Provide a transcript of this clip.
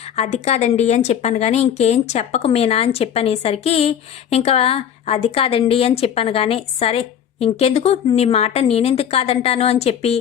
అది కాదండి అని చెప్పాను కానీ ఇంకేం చెప్పకు మీనా అని చెప్పనేసరికి ఇంకా అది కాదండి అని చెప్పాను కానీ సరే ఇంకెందుకు నీ మాట నేనెందుకు కాదంటాను అని చెప్పి.